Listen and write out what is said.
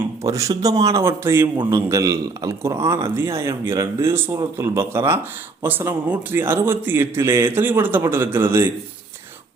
பரிசுத்தமானவற்றையும் உண்ணுங்கள். அல் குர்ஆன் அத்தியாயம் 2 சூரத்துல் பக்கரா வசனம் 168 தெளிவுபடுத்தப்பட்டிருக்கிறது.